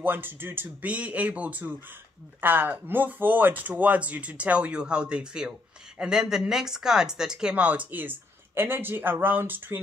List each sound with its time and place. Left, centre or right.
0.0 s speech: right